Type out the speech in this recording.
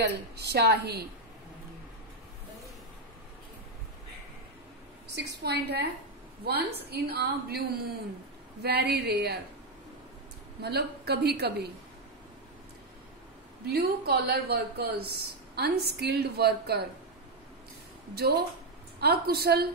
शाही। 6 point है once in a blue moon, very rare, मतलब कभी कभी। Blue collar workers, unskilled worker, जो अकुशल।